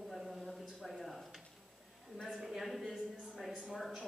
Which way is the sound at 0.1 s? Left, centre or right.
Centre.